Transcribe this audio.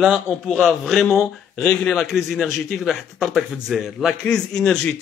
Là, on pourra vraiment régler la crise énergétique. La crise énergétique.